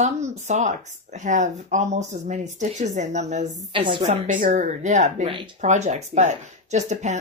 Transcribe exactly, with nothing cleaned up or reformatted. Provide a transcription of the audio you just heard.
Some socks have almost as many stitches in them as, As like some sweaters. bigger, yeah, big Right. projects, but Yeah. just depend.